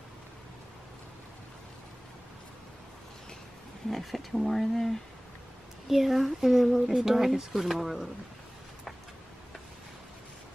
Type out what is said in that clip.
Can I fit two more in there? Yeah, and then we'll be done. If not, I can scoot them over a little bit.